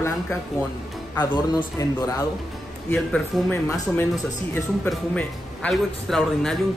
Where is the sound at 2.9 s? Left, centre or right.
Centre.